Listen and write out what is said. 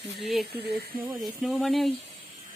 গিয়ে একটু রেস্ট নেবো। রেস্ট নেবো মানে ওই।